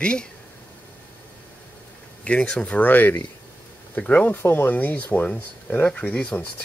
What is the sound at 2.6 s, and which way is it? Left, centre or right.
Speech, left.